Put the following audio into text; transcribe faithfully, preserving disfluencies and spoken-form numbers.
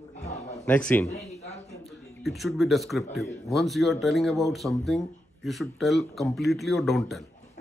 Next scene. It should be descriptive. Once you are telling about something, you should tell completely or don't tell.